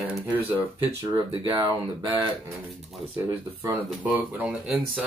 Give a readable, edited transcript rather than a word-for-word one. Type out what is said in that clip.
And here's a picture of the guy on the back, and like I said, here's the front of the book. But on the inside,